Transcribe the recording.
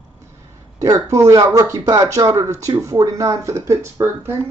Derrick Pouliot, rookie patch auto to 249 for the Pittsburgh Penguins.